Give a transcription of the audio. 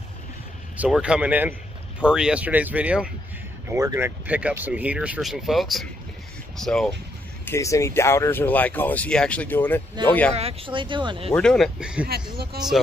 So we're coming in per yesterday's video, and we're gonna pick up some heaters for some folks. So in case any doubters are like, oh, is he actually doing it? oh yeah, No, we're actually doing it. We're doing it. I had to look all